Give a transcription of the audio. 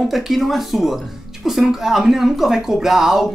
Conta que não é sua. Tipo, a menina nunca vai cobrar algo.